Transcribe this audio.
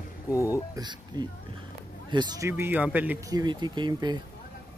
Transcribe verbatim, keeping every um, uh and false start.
को इसकी हिस्ट्री भी यहाँ पे लिखी हुई थी कहीं पे।